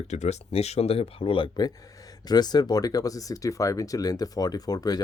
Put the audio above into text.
একটি ড্রেস, নিঃসন্দেহে ভালো লাগবে। ড্রেসের বডি ক্যাপাসিটি 65 ইঞ্চি, লেন্থে 44 পেয়ে।